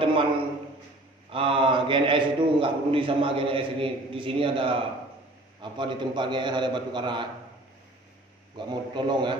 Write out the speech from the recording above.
Teman GNS itu nggak peduli sama GNS ini. Di sini ada apa, di tempat GNS ada batu karat, nggak mau tolong ya.